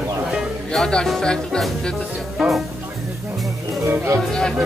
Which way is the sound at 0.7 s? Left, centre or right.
Centre.